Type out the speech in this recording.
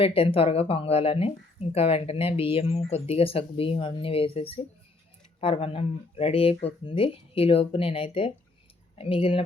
పెట్టాను త్వరగా పొంగాలని. ఇంకా వెంటనే బియ్యం కొద్దిగా సగ్గు బియ్యం అన్నీ వేసేసి పరమాన్నం రెడీ అయిపోతుంది. ఈలోపు నేనైతే మిగిలిన.